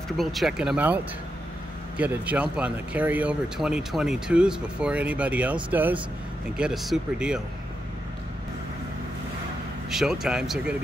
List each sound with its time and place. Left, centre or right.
0.2 s speech: centre
9.8 s speech: centre